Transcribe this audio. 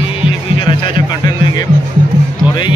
In future अच्छा अच्छा content देंगे। और यही।